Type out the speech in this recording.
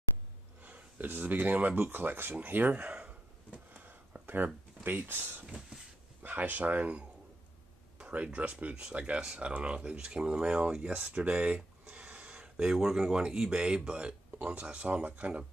This is the beginning of my boot collection here. A pair of Bates Hishine parade dress boots, I guess. I don't know. They just came in the mail yesterday. They were going to go on eBay, but once I saw them, I kind of